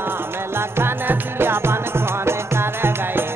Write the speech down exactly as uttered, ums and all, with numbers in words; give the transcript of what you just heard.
लखन सिया बन कौन कर गए।